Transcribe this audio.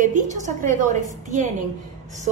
Que dichos acreedores tienen.